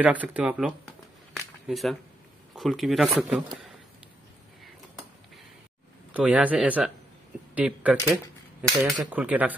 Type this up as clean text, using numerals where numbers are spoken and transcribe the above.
रख सकते हो आप लोग, ऐसा खुल के भी रख सकते हो। तो यहाँ से ऐसा टिप करके ऐसा यहाँ से खुल के रख।